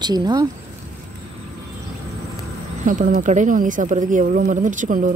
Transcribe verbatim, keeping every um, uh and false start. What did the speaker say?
அப்போ நம்ம கடையில் வாங்கி சாப்பிட்றதுக்கு எவ்வளோ மருந்தடிச்சு கொண்டு வரோம்.